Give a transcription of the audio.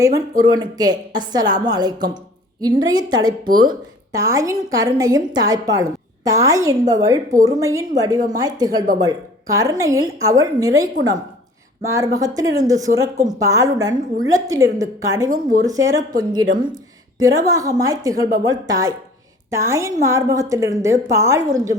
இறைவன் ஒருவனுக்கே. அஸ்ஸலாமு அலைக்கும். இன்றைய தலைப்பு தாயின் கருணையும் தாய்ப்பாலும். தாய் என்பவள் பொறுமையின் வடிவமாய் திகழ்பவள். கருணையில் அவள் நிறைகுணம். மார்பகத்திலிருந்து சுரக்கும் பாலுடன் உள்ளத்திலிருந்து கனிவும் ஒரு சேர பொங்கிடும் பிரவாகமாய் திகழ்பவள் தாய். தாயின் மார்பகத்திலிருந்து பால் உறிஞ்சும்.